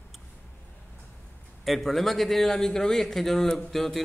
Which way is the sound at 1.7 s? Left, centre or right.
Centre.